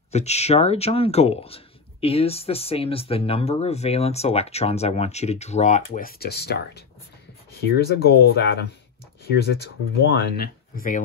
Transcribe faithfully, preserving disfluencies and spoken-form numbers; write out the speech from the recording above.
The charge on gold is the same as the number of valence electrons I want you to draw it with to start. Here's a gold atom. Here's its one valence.